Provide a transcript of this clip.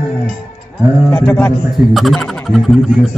Dari Sakti Budi yang dulu juga.